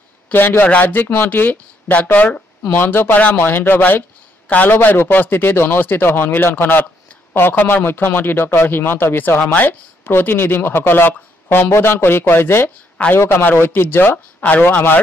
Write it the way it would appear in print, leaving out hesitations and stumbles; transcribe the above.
কেন্দ্ৰীয় ৰাজ্যিক মন্ত্ৰী ডাক্তৰ মঞ্জুপাৰা মহেন্দ্ৰবাই কালোবাইৰ উপস্থিতিত অনুষ্ঠিত সন্মিলনখনত অসমৰ মুখ্যমন্ত্ৰী ডক্টৰ হিমন্ত বিশ্ব শৰ্মাই প্ৰতিনিধিসকলক সম্বোধন কৰি কয় যে আয়ুষ আমাৰ ঐতিহ্য আৰু আমাৰ।